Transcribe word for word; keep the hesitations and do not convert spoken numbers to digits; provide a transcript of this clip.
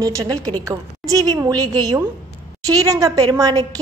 முன்னேற்றங்கள் கிடைக்கும். சஞ்சீவி மூலிகையும் ஸ்ரீரங்க பெருமானுக்கே.